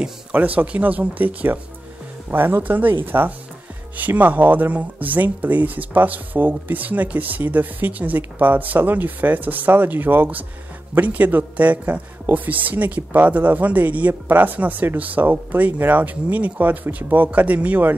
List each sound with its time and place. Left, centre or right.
0.3 s speech: right
2.3 s speech: right